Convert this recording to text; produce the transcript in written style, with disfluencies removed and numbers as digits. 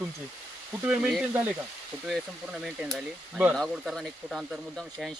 तुमचे फुटवे मेंटेन झाले का? फुटवे संपूर्ण मेंटेन झाली आणि लागवड करताना 1 फूट अंतर मुद्दाम 86.